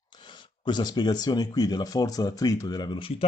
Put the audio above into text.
Questa spiegazione qui della forza d'attrito e della velocità.